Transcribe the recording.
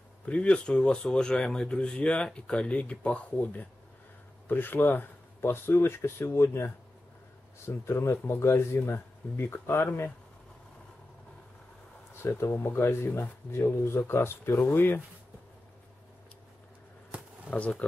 Приветствую вас, уважаемые друзья и коллеги по хобби. Пришла посылочка сегодня с интернет-магазина Big Army. С этого магазина делаю заказ впервые. А